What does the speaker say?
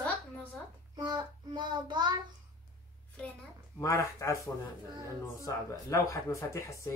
مازوت. مابار. فرينات. ما راح تعرفونها لأنه صعبة. لوحة مفاتيح السيارة.